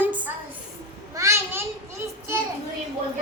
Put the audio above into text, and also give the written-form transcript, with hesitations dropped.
My name is Charan.